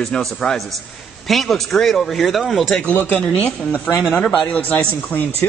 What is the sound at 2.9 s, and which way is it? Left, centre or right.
Speech, left.